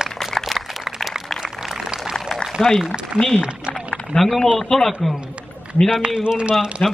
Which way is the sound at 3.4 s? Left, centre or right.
Right.